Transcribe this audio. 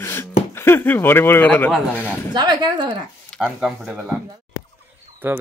পরে পরে কথা না। যাবে কেন যাবে না? আনকমফোর্টেবল। তো।